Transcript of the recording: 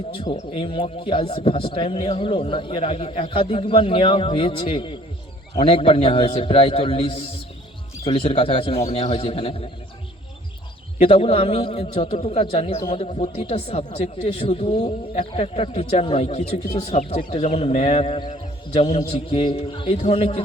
নিচ্ছ, এই মক কি আজ ফার্স্ট টাইম নেওয়া হলো, না এর আগে একাধিকবার নেওয়া হয়েছে? অনেকবার নেওয়া হয়েছে, প্রায় 40-এর কাছাকাছি মক নেওয়া হয়েছে এখানে। কেতাবুল, আমি যতটুকু জানি তোমাদের প্রতিটা সাবজেক্টে শুধু একটা একটা টিচার নয়, কিছু কিছু সাবজেক্টে যেমন ম্যাথ, যেমন জিকে, এই ধরনের।